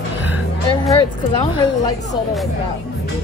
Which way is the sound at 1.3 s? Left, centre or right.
Centre.